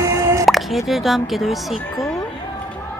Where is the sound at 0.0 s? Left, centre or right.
Right.